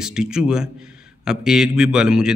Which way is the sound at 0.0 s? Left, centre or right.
Centre.